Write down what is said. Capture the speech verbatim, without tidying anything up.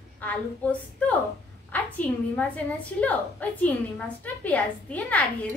আলু পোস্ত আর চিংড়ি মাছ এনেছিল, ওই চিংড়ি মাছটা পেঁয়াজ দিয়ে নাড়িয়ে।